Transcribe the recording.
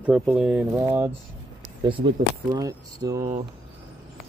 Propylene rods. This is with the front still.